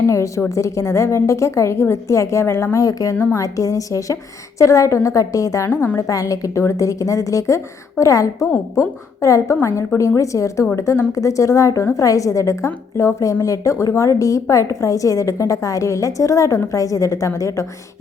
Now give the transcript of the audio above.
എണ്ണ ഒഴിച്ചു കൊടുത്തിരിക്കുന്നത്. വെണ്ടയ്ക്ക കഴുകി വൃത്തിയാക്കി ആ വെള്ളമയമൊക്കെ ഒന്ന് മാറ്റിയതിന് ശേഷം ചെറുതായിട്ടൊന്ന് കട്ട് ചെയ്താണ് നമ്മൾ പാനിലേക്ക് ഇട്ട് കൊടുത്തിരിക്കുന്നത്. ഇതിലേക്ക് ഒരല്പം ഉപ്പും ഒരല്പം മഞ്ഞൾപ്പൊടിയും കൂടി ചേർത്ത് കൊടുത്ത് നമുക്കിത് ചെറുതായിട്ടൊന്ന് ഫ്രൈ ചെയ്തെടുക്കാം. ലോ ഫ്ലെയിമിലിട്ട് ഒരുപാട് ഡീപ്പായിട്ട് ഫ്രൈ ചെയ്തെടുക്കേണ്ട കാര്യമില്ല, ചെറുതായിട്ടൊന്ന് ഫ്രൈ ചെയ്തെടുത്താൽ മതി കേട്ടോ.